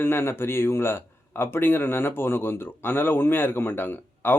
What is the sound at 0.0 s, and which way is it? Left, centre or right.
A man's voice, left.